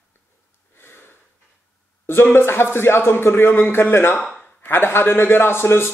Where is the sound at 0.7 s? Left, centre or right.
Left.